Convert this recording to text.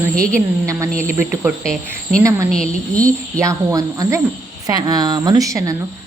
ಹೇಗೆ ನಿನ್ನ ಮನೆಯಲ್ಲಿ ಬಿಟ್ಟುಕೊಟ್ಟೆ? ನಿನ್ನ ಮನೆಯಲ್ಲಿ ಈ ಯಾಹುವನ್ನು, ಅಂದರೆ ಮನುಷ್ಯನನ್ನು.